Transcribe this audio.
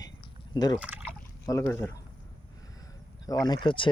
ধরো, ভালো করে ধরো। অনেক হচ্ছে।